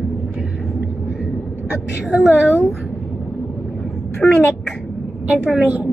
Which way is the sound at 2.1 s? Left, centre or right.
Right.